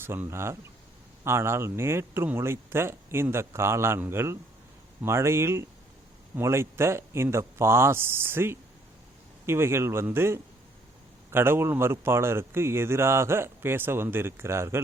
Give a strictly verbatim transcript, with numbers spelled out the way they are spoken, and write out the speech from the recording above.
சொன்னார். ஆனால் நேற்று முளைத்த இந்த காளான்கள், மழையில் முளைத்த இந்த பாசி, இவைகள் வந்து கடவுள் மறுப்பாளருக்கு எதிராக பேச வந்திருக்கிறார்கள்.